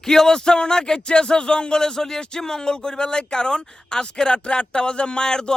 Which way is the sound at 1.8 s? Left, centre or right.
Centre.